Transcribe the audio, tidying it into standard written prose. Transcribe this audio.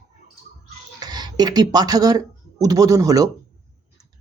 একটি পাঠাগার উদ্বোধন হলো।